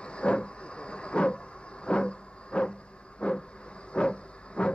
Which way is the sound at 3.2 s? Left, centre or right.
Left.